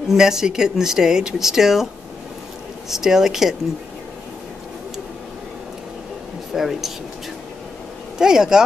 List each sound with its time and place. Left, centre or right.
0.1 s speech: centre
2.9 s speech: centre
6.5 s speech: centre
8.2 s speech: centre